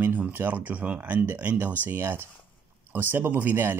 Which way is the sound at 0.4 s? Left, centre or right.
Right.